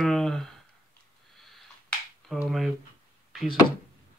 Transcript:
Put all my pieces.